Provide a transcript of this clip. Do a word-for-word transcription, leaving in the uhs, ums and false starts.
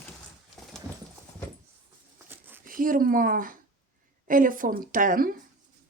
Фірма Elephonten.